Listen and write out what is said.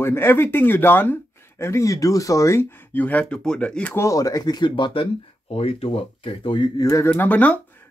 And everything you do, sorry, you have to put the equal or the execute button for it to work. Okay, so you have your number now.